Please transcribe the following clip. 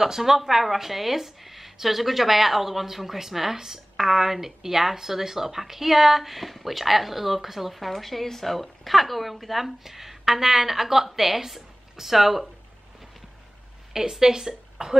Got some more Ferrero Rochers. So it's a good job I ate all the ones from Christmas. And yeah, so this little pack here, which I absolutely love because I love Ferrero Rochers, so can't go wrong with them. And then I got this. So it's this